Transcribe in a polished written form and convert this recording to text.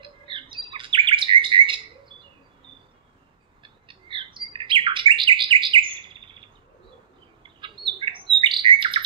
(no speech)